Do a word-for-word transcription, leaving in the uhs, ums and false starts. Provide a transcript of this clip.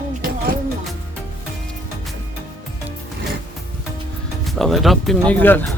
Vallahi Rabbim ne güzel.